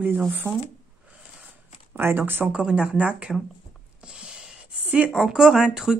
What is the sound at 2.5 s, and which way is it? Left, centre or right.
Speech, centre.